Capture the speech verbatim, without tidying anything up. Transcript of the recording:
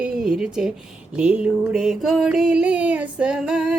વીર છે. લીલુડે ઘોડેલે અસવાર.